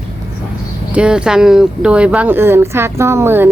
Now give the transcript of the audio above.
เจอกันโดยบังเอิญคักเนาะมื้อ